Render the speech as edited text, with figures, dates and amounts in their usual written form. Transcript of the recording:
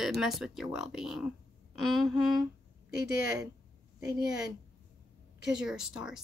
mess with your well-being. Mm-hmm. They did. They did. Because you're a star.